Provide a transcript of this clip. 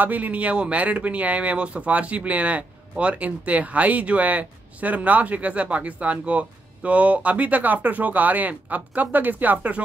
काबिल ही नहीं है, वो मेरिट पे नहीं आए हुए हैं, वो सिफारशी प्लेयर हैं और इंतहाई जो है शर्मनाक शिकस्त है पाकिस्तान को। तो अभी तक आफ्टर शॉक आ रहे हैं, अब कब तक इसके आफ्टर शॉक?